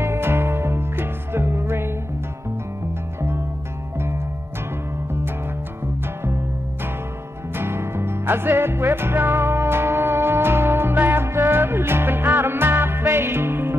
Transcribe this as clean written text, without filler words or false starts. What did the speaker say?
Crystal rain. I said, wept on, laughter leaping out of my face.